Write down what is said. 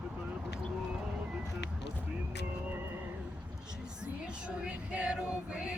Святая Богородице, спаси нас. Чеснішу від херувимів.